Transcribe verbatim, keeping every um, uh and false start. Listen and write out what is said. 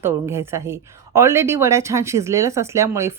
तळून घ्यायचा आहे. ऑलरेडी वड्या छान शिजलेल्याच असल्यामुळे.